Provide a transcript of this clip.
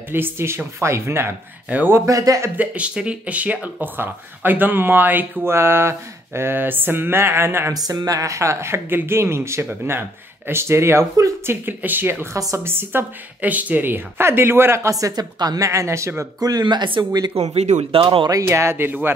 بلاي ستيشن 5، نعم. وبعدها ابدا اشتري الأشياء الأخرى أيضا، مايك و سماعه، نعم، سماعه حق ال gaming شباب، نعم، اشتريها، وكل تلك الأشياء الخاصة بال setup اشتريها. هذه الورقة ستبقى معنا شباب، كل ما أسوي لكم فيديو ضرورية هذه الورقة.